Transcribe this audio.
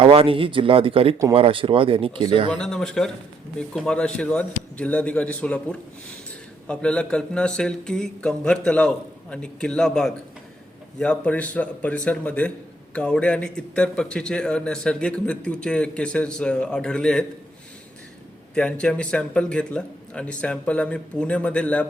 आवाहनही जिल्हाधिकारी कुमार आशीर्वाद यांनी केले आहे. सर्वांना नमस्कार. मी कुमार आशीर्वाद, जिल्हाधिकारी सोलापूर. आपल्याला कल्पना असेल की कंभर तलाव आणि किल्ला बाग या परिसरमध्ये कावडे आणि इतर पक्षीचे अनैसर्गिक मृत्यूचे केसेस आढळले आहेत. त्यांचे आम्ही सॅम्पल घेतला आणि सॅम्पल आम्ही पुणेमध्ये लॅब.